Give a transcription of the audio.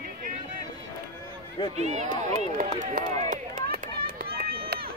Good dude. Oh, good job.